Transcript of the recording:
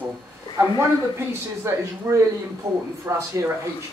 And one of the pieces that is really important for us here at